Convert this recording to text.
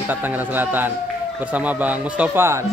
Tangerang Selatan bersama Bang Mustafa.